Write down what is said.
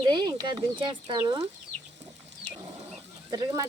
ఇంకా దించేస్తాను. తిరగ.